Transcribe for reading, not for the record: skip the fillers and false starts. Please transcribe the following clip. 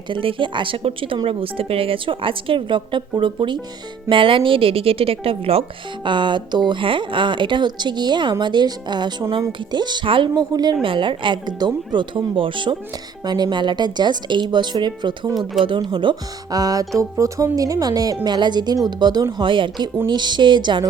Title দেখে আশা করছি তোমরা বুঝতে পেরে গেছো আজকের ব্লগটা পুরোপুরি মেলা নিয়ে ডেডিকেটেড একটা ব্লগ। তো হ্যাঁ, এটা হচ্ছে গিয়ে আমাদের সোনামুখীতে শালমহুলের মেলার একদম প্রথম বর্ষ, মানে মেলাটা জাস্ট এই বছরের প্রথম উদ্বোধন হলো। তো প্রথম দিনে মানে মেলা যেদিন উদ্বোধন হয় আর কি, 19শে জানুয়ারি।